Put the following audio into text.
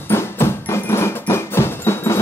(no speech)